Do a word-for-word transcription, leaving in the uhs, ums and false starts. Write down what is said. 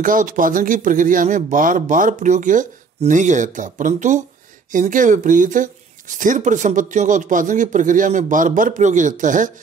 का उत्पादन की प्रक्रिया में बार बार प्रयोग नहीं किया जाता, परंतु इनके विपरीत स्थिर परिसंपत्तियों का उत्पादन की प्रक्रिया में बार बार प्रयोग किया जाता है।